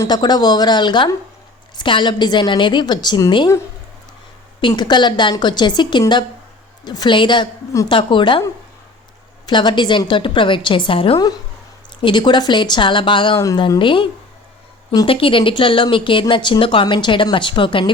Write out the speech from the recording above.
అంతా కూడా ఓవరాల్గా స్కాలప్ డిజైన్ అనేది వచ్చింది. పింక్ కలర్ దానికి వచ్చేసి కింద ఫ్లేర్ అంతా కూడా ఫ్లవర్ డిజైన్ తోటి ప్రొవైడ్ చేశారు. ఇది కూడా ఫ్లేర్ చాలా బాగా ఉందండి. ఇంతకీ రెండిట్లలో మీకు ఏది నచ్చిందో కామెంట్ చేయడం మర్చిపోకండి.